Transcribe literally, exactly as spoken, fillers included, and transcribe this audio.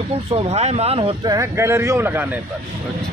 बिल्कुल शोभायमान होते हैं गैलरियों में लगाने पर। अच्छा।